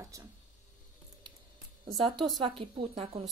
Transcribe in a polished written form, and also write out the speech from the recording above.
Zato svaki put nakon